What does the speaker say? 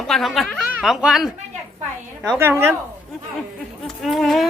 มก่อน หอมก่อน หอมก่อน หอมกัน หอมกัน